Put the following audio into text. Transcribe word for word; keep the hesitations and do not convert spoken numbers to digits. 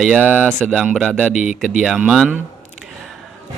Saya sedang berada di kediaman.